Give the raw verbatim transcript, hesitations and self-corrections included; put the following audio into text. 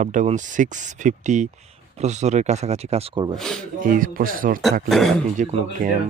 Snapdragon six fifty প্রসেসরের কাছাকাছি কাজ করবে। এই প্রসেসর থাকলে আপনি যে কোনো গেম।